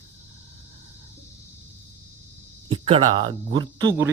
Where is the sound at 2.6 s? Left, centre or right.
Centre.